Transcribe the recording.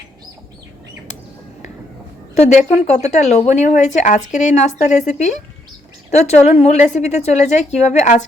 তো দেখুন কতটা লোভনীয় হয়েছে আজকের এই নাস্তা রেসিপি। তো চলুন মূল রেসিপিতে চলে যাই, কিভাবে আজ।